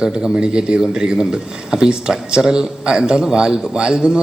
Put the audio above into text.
Communicate ചെയ്തുകൊണ്ടിരിക്കുന്നുണ്ട്. അപ്പോൾ ഈ structural എന്താണ് വാൽവ് എന്ന്.